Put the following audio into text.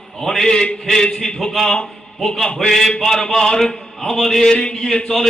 অনেক খেয়েছি ধোকা, বোকা হয়ে বারবার আমাদের নিয়ে চলে।